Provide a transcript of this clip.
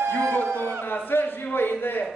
Jugotona, sve živo ide.